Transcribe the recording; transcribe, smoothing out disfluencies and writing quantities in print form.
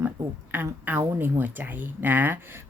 มันอุกอังเอาในหัวใจนะ